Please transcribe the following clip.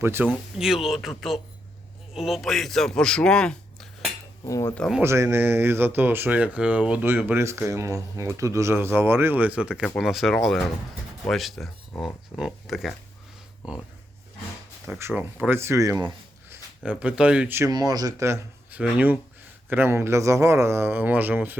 По цьому ділу тут лопається по швам. От, а може, і не із-за того, що як водою бризкаємо, тут вже заварили, все таке понасирали, ну, бачите, от, ну, таке. От. Так що працюємо. Питаю, чим мажете свиню? Кремом для загара мажемо.